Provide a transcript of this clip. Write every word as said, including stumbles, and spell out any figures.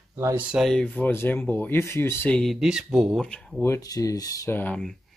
Like say, for example, if you see this board, which is um,